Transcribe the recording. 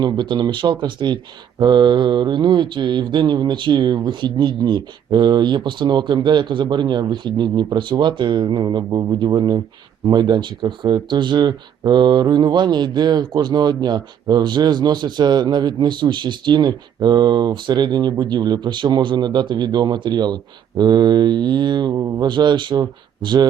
Бетономішалка стоїть, руйнують і вдень, і вночі, і в вихідні дні. Є постанова КМДА, яка забороняє в вихідні дні працювати, ну, на будівельних майданчиках. Тож руйнування йде кожного дня. Вже зносяться навіть несущі стіни всередині будівлі, про що можу надати відеоматеріали. І вважаю, що вже